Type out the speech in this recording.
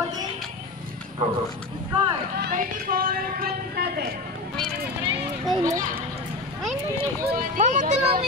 Score, 34-27. Ay, no. Ay, mama, tulungan.